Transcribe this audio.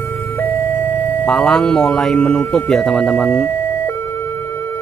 Palang mulai menutup ya teman-teman.